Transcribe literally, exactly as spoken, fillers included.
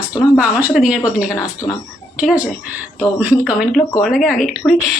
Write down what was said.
আসতো না, বা আমার সাথে দিনের পর দিন এখানে আসতো না, ঠিক আছে? তো কমেন্টগুলো করার আগে আগে একটু করে।